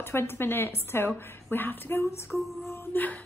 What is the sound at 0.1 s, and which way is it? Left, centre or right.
A woman's voice, left.